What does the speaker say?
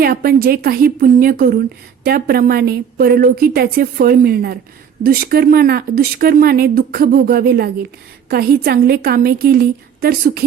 आपण जे काही पुण्य करून त्याप्रमाणे परलोकी त्याचे फळ मिळणार. दुष्कर्माने दुःख भोगावे लागेल. काही चांगले कामे केली तर सुखे.